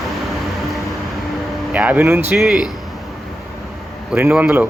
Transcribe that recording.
50 నుంచి 200.